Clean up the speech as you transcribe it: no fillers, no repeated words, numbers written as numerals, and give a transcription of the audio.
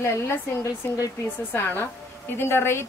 എല്ലാം single single pieces ആണ്. ഇതിന്റെ റേറ്റ്.